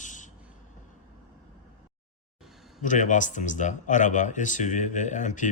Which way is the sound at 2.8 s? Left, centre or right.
Left.